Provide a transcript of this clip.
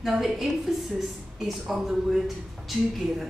Now the emphasis is on the word together.